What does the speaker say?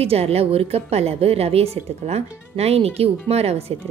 ஜாரில் 1 கப் அளவு ரவையை சேர்த்துக்கலாம். நான் இன்றைக்கி உப்புமா ரவை சேர்த்துருக்கேன்.